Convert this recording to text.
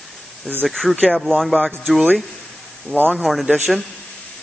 This is a crew cab long box dually, Longhorn edition.